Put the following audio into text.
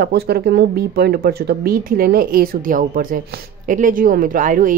Suppose કરો કે હું બી પોઈન્ટ ઉપર છું, તો બીથી લઈને એ સુધી આવવું પડશે. એટલે જુઓ મિત્રો, આર્યું.